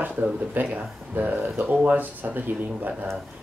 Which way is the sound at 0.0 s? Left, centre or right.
Right.